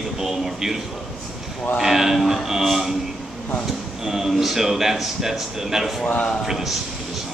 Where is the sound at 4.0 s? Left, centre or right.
Centre.